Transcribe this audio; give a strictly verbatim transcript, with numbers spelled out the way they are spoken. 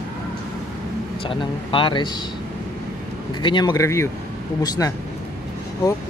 Saka ng pares. Ganyan mag-review. Ubus na. Oh.